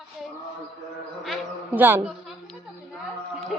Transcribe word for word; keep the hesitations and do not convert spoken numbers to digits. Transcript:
যান।